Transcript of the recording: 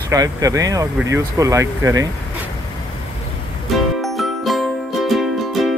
Subscribe करें और videos को लाइक करें।